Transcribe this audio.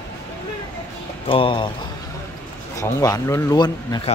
ก็ ของหวานล้วนๆนะครับ